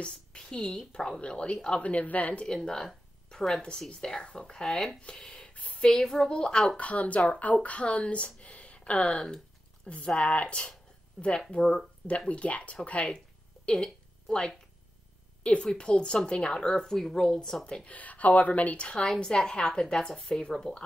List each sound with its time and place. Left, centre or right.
0.4 s a woman's voice: centre
1.8 s speech: left
2.4 s a woman's voice: centre
4.6 s a woman's voice: centre
5.0 s speech: centre
5.4 s a sound: left
5.9 s a woman's voice: centre
6.8 s speech: left
13.7 s a woman's voice: centre
15.4 s a woman's voice: left; by 17.6 s centre
17.8 s speech: left
19.2 s a woman's voice: centre